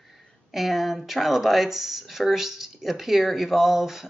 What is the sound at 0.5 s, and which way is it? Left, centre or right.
Speech, centre.